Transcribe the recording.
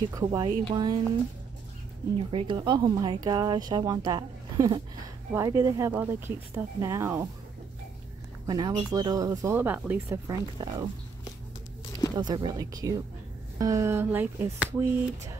Cute kawaii one. And your regular. Oh my gosh, I want that. Why do they have all the cute stuff now? When I was little, it was all about Lisa Frank though. Those are really cute. Life is Sweet.